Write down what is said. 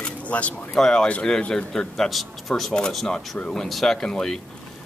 Less money. Well, that's, first of all, that's not true. And secondly,